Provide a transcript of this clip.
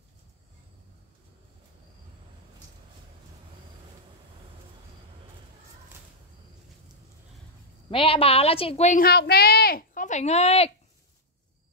Mẹ bảo là chị Quỳnh học đi, không phải nghịch.